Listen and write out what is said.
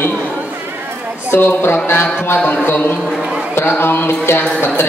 សូមប្រកាសថ្វាយបង្គំព្រះអង្គម្ចាស់មន្ត្រី។